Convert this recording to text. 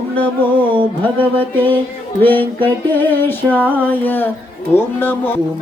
నమో భగవతే వెంకటేశాయ. ఓం నమో.